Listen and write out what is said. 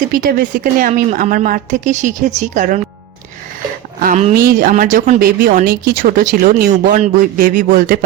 রেসিপিটা বেসিক্যালি আমি আমার মার থেকে শিখেছি, কারণ আমার যখন বেবি অনেকই ছোট ছিল, নিউবর্ন বেবি বলতে।